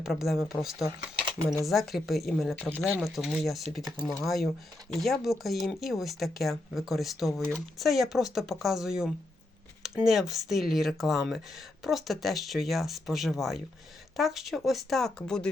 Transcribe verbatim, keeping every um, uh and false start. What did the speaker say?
Проблеми просто в мене закріпи і в мене проблема, тому я собі допомагаю і яблука їм, і ось таке використовую. Це я просто показую не в стилі реклами, просто те, що я споживаю. Так що ось так буду.